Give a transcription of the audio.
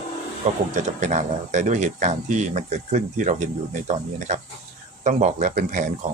ก็คงจะจบไปนานแล้ว แต่ด้วยเหตุการณ์ที่มันเกิดขึ้นที่เราเห็นอยู่ในตอนนี้นะครับ ต้องบอกแล้วเป็นแผนของ